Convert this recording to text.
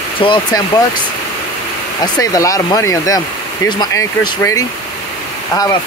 12, 10 bucks. I saved a lot of money on them. Here's my anchors ready. I have a